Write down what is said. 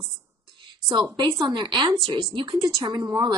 So based on their answers, you can determine more or less.